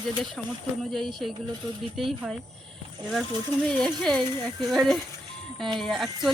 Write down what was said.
নিজেদের সামর্থ্য অনুযায়ী সেইগুলো তো দিতেই হয়। এবার প্রথমে এসেই একেবারে।